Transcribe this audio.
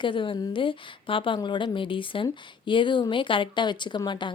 வந்து பாப்பாங்களோட மெடிசன் எதுவுமே கரெக்டாக வச்சுக்க மாட்டாங்க.